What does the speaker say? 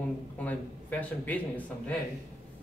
Online fashion business someday.